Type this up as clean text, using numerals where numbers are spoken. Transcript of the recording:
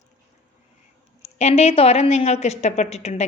എന്റെ ഈ തോരൻ നിങ്ങൾക്ക് ഇഷ്ടപ്പെട്ടിട്ടുണ്ടെങ്കിൽ.